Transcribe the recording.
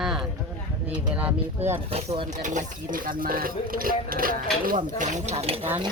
นี่เวลามีเพื่อนก็ชวนกันมากินกันมา ร่วมสังสรรค์กัน